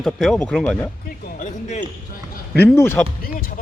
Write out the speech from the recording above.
페어 뭐 그런 거 아니야? 그니까. 아니 근데 림도 잡. 링을 잡아.